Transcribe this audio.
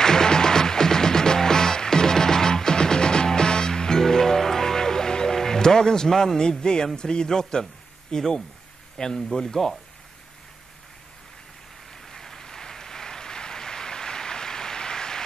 Dagens man i VM-friidrotten i Rom, en bulgar.